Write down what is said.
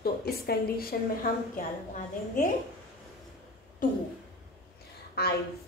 तो इस कंडीशन में हम क्या लगा देंगे? टू। I.